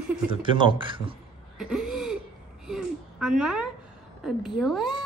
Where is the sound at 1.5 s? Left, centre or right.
Centre.